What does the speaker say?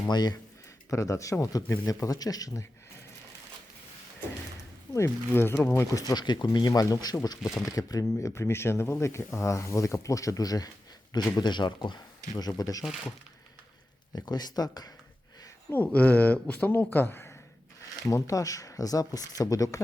Має передати. Ще воно тут не позачищене. Ну і зробимо якусь трошки яку мінімальну обшивочку, бо там таке приміщення невелике, а велика площа, дуже, дуже буде жарко. Дуже буде жарко. Якось так. Ну, установка, монтаж, запуск — це буде окремо.